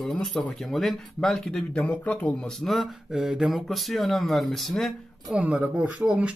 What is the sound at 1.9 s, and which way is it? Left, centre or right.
Speech, left.